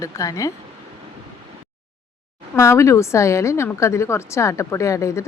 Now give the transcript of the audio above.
എടുക്കാൻ. മാവ് ലൂസായാൽ നമുക്കതിൽ കുറച്ച് ആട്ടപ്പൊടി ആഡ് ചെയ്തിട്ട്.